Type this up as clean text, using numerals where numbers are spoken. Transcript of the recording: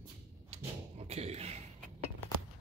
Okay.